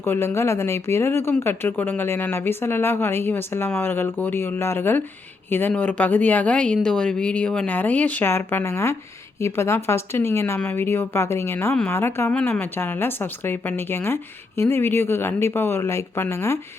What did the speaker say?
கொள்ளுங்கள், அதனை பிறருக்கும் கற்றுக் கொடுங்கள் என நபி ஸல்லல்லாஹு அலைஹி வஸல்லம் அவர்கள் கூறியுள்ளார்கள். இதன் ஒரு பகுதியாக இந்த ஒரு வீடியோவை நிறைய ஷேர் பண்ணுங்கள். இப்போ தான் ஃபஸ்ட்டு நீங்கள் நம்ம வீடியோவை பார்க்குறீங்கன்னா மறக்காமல் நம்ம சேனலை சப்ஸ்கிரைப் பண்ணிக்கோங்க. இந்த வீடியோவுக்கு கண்டிப்பாக ஒரு லைக் பண்ணுங்கள்.